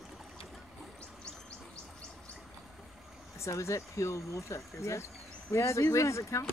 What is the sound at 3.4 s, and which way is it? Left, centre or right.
Speech, left.